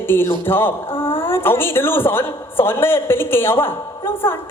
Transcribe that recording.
ดีลุงชอบ อ๋อ เอางี้เดี๋ยวลุงสอนแม่เป็นลิเกเอาป่ะ ลุงสอน